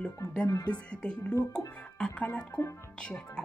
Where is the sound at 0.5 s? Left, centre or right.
Left.